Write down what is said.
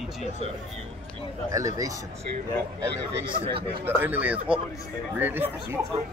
Elevation. Yeah. Elevation. The only way is up, realistically.